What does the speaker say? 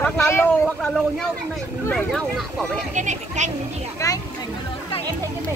Hoặc là lồ nhau thì mẹ mình đẩy nhau ngã bỏ mẹ. Cái này phải canh cái gì ạ? Canh. Em thấy cái.